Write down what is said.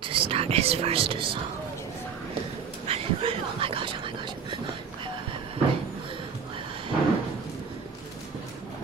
To start his first assault. Running, running, oh my gosh, oh my gosh. Wait, wait, wait, wait, wait.